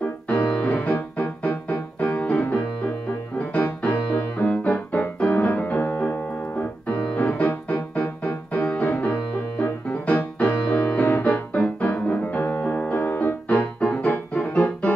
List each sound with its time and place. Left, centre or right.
0.0 s music: left
5.3 s piano: left
9.6 s music: left
14.5 s keyboard: left